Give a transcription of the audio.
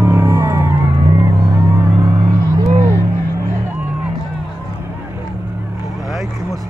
Ay, qué emoción.